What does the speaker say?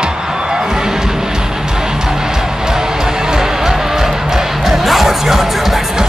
Now it's your turn, Mexico.